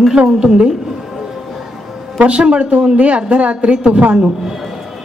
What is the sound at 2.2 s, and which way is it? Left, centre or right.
A woman's voice, right.